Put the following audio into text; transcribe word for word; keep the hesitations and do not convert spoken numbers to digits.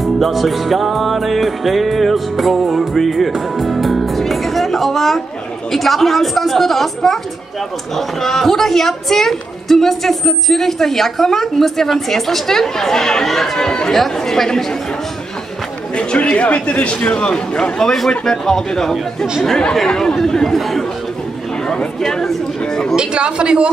Dass ich's gar nicht erst probiert. Schwägerin, aber ich glaube, wir haben es ganz gut ausgemacht. Bruder Herzi, du musst jetzt natürlich daherkommen, du musst dir auf den Sessel stellen. Ja, Entschuldigt bitte die Störung, aber ich wollte meine Frau wieder haben. Ich glaube, von den